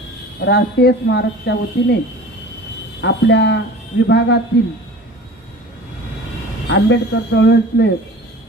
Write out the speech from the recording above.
राष्ट्रीय स्मारकच्या वतीने आपल्या विभागातील आंबेडकर चळवळीतले.